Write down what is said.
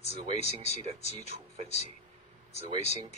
紫微星系的基础分析。紫微星。